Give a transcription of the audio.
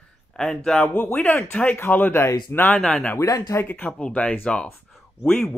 And we don't take holidays. No, no, no. We don't take a couple days off. We